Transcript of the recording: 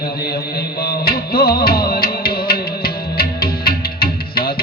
અંબે માં, હું તો હારી ગયો.